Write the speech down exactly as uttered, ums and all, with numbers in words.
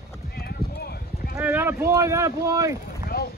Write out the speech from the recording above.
Hey, that a boy, that a boy.